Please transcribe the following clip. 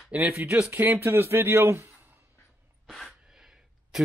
And if you just came to this video to